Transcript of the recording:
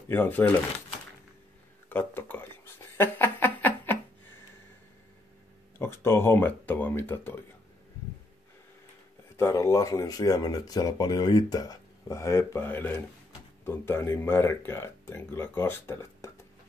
Ihan selvästi. Kattokaa ihmiset. Onks tuo homettava mitä toi on? Ei taida Laslin siemenet siellä paljon itää. Vähän epäilen. On tää niin märkää, etten kyllä kastele tätä.